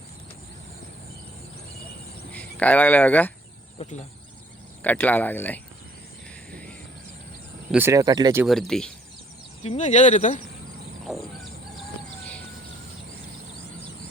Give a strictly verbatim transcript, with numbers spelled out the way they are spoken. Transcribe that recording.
काय लागलाय का? कटला. कटला लागलाय. दुसऱ्या कटल्याची भरती. चिमण्या घ्या रे.